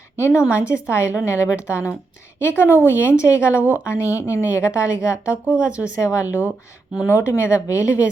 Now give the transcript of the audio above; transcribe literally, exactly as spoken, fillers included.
నిన్ను మంచి స్థాయిలో నిలబెడతాను. ఇక నువ్వు ఏం చేయగలవు అని నిన్ను ఎగతాళిగా తక్కువగా చూసేవాళ్ళు నోటి మీద వేలు వేసి.